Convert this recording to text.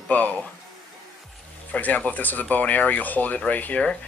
Bow. For example, if this is a bow and arrow, you hold it right here.